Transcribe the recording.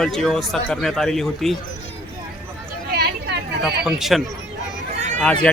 ची व्यवस्था करण्यात आलेली होती. मोठा फंक्शन आज या.